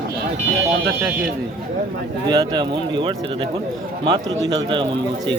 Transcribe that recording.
50 টাকা কেজি, 2000 টাকা মন। ভিউয়ার্স, এটা দেখুন, মাত্র 2000 টাকা মন বলছে।